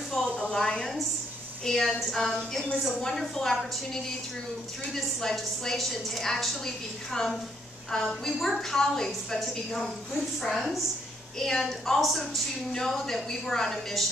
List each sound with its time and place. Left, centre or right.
0.4 s a woman's voice: centre
5.2 s a woman's voice: centre